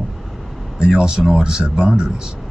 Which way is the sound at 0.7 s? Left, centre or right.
Centre.